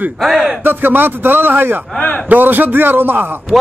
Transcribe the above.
Yidhi dadka maanta talada haya doorasho diyaar uma aha.